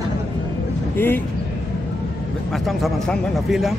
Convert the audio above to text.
Y estamos avanzando en la fila.